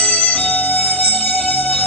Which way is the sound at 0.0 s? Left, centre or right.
Left.